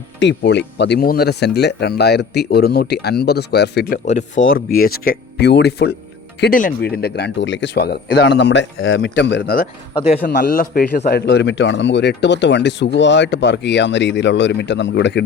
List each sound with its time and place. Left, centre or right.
0.2 s a man's voice: left
4.4 s a man's voice: left